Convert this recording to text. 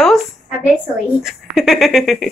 Deus abençoe.